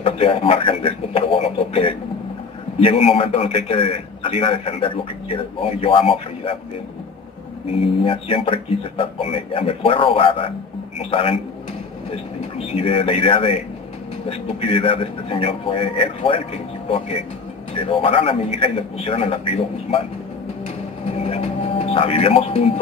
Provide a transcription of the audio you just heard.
Estoy al margen de esto, pero bueno, creo que llega un momento en el que hay que salir a defender lo que quieres, ¿no? Y yo amo a Frida, mi niña, siempre quise estar con ella, me fue robada, como saben, inclusive la idea de la estúpida idea de este señor fue, él fue el que incitó a que se robaran a mi hija y le pusieran el apellido Guzmán. O sea, vivíamos juntos.